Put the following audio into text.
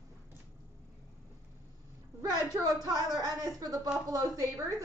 Retro of Tyler Ennis for the Buffalo Sabres.